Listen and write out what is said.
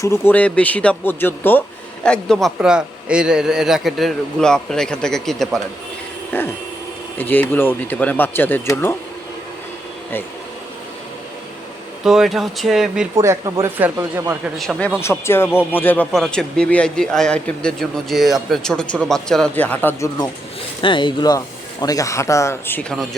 শুরু করে বেশি দাম পর্যন্ত একদম আপনারা এই র্যাকেটেরগুলো আপনারা এখান থেকে কিনতে পারেন। হ্যাঁ, এই যে এইগুলো নিতে পারেন বাচ্চাদের জন্য। এই তো এটা হচ্ছে মিরপুর ১ নম্বরে ফেয়ার প্লাজা মার্কেটের সামনে। এবং সবচেয়ে মজার ব্যাপার হচ্ছে বেবি আইটেমদের জন্য যে আপনার ছোট ছোট বাচ্চারা যে হাঁটার জন্য, হ্যাঁ, এইগুলো অনেকে হাঁটা শেখানোর জন্য।